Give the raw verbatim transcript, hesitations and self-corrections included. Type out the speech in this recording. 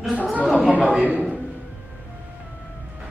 No estamos No estamos aplaudiendo.